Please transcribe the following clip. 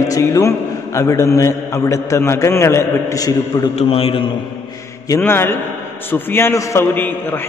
ആഴ്ചയിലും അവിടുന്ന് അവിടുത്തെ നഖങ്ങളെ വെട്ടി ശരിപ്പെടുത്തുമായിരുന്നു. എന്നാൽ സുഫിയാനു സൗരി.